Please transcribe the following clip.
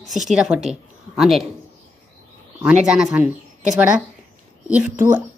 60 र 40, 100, 100जना छन्। त्यसबाट if two.